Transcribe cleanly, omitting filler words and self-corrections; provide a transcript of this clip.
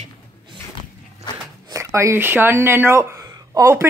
Are you shutting and open?